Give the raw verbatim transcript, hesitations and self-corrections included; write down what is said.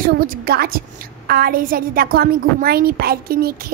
সবুজ গাছ। আর এই সাইডে দেখো আমি ঘুমাইনি, পায়েলকে নিয়ে।